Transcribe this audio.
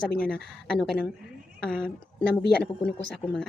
Sabi niya na ano kanang namubiya na pud kuno ko sa akong mga.